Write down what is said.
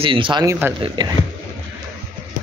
इंसान की बात कर रहे हैं।